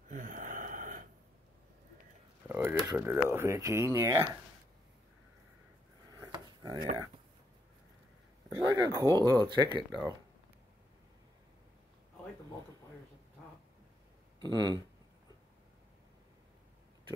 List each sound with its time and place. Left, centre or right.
0.1 s gasp: right
2.4 s speech: centre
6.1 s drawer open or close: centre
8.5 s speech: centre
14.4 s speech: centre